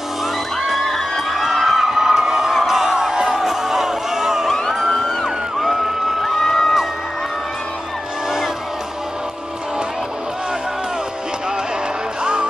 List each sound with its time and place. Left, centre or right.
0.6 s crowd: centre
3.4 s music: centre
12.2 s music: right